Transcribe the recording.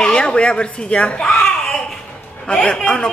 Voy a ver si ya... A ver, ah, no.